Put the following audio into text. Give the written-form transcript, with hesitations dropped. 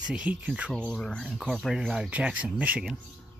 It's a Heat Controller Incorporated out of Jackson, Michigan.